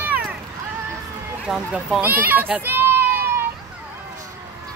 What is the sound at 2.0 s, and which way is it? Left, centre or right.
Speech, right.